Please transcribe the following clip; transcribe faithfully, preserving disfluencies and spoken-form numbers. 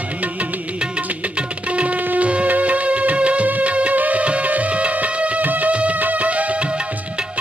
(no speech)